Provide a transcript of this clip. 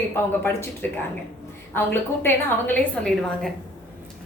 இப்போ அவங்க படிச்சுட்டு இருக்காங்க. அவங்கள கூப்பிட்டேன்னா அவங்களே சொல்லிடுவாங்க.